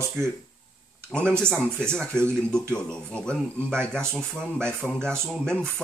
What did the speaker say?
Paske mwen menm se sa m fè, se sa k fè yo rele m Doktè Love, ou konprann? M bay gason fanm, m bay fanm gason, menm fanm.